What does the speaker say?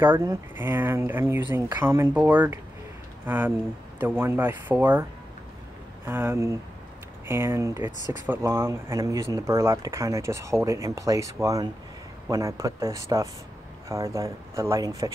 Garden, and I'm using Common Board, the 1x4, and it's 6 foot long, and I'm using the burlap to kind of just hold it in place when I put the stuff, the lighting fixture.